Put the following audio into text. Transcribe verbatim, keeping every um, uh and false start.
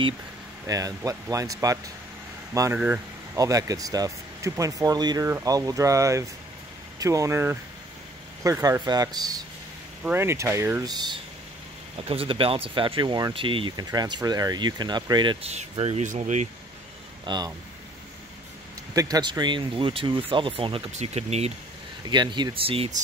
And blind spot monitor, all that good stuff. two point four liter, all-wheel drive, two owner, clear Carfax, brand new tires. It comes with the balance of factory warranty. You can transfer or you can upgrade it very reasonably. Um, big touchscreen, Bluetooth, all the phone hookups you could need. Again, heated seats.